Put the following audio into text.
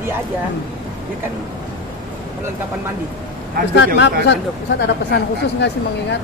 Dia aja, dia kan perlengkapan mandi. Ustadz, maaf Ustadz, ada pesan khusus nggak sih mengingat?